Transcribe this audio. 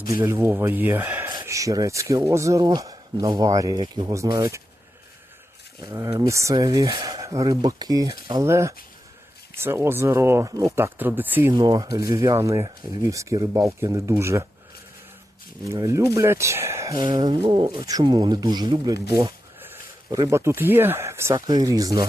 Біля Львова є Щирецьке озеро, Наварія, як його знають місцеві рибаки. Але це озеро, ну так, традиційно львів'яни, львівські рибалки не дуже люблять. Ну, чому не дуже люблять? Бо риба тут є, всяка і різна.